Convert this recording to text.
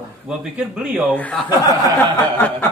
Gua pikir beliau.